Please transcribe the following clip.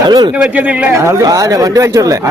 വണ്ടി വലിച്ചിട്ടില്ലേ?